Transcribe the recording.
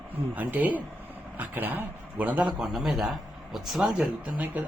అంటే అక్కడ గుణదల కొండ మీద ఉత్సవాలు జరుగుతున్నాయి కదా.